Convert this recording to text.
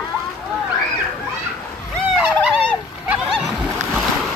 (no speech)